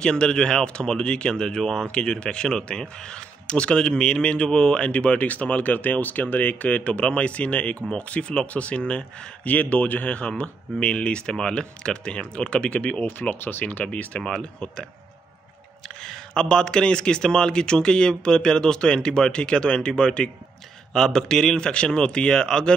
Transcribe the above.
के अंदर जो है ऑप्थेल्मोलॉजी के अंदर जो आँख के जो इन्फेक्शन होते हैं उसके अंदर जो मेन जो वो एंटीबायोटिक इस्तेमाल करते हैं उसके अंदर एक टोब्रामाइसिन है, एक मॉक्सीफ्लॉक्सासिन है, ये दो जो हैं हम मेनली इस्तेमाल करते हैं और कभी कभी ओफ्लॉक्सासिन का भी इस्तेमाल होता है। अब बात करें इसके इस्तेमाल की, चूँकि ये प्यारे दोस्तों एंटीबायोटिक है तो antibiotic bacterial infection में होती है। अगर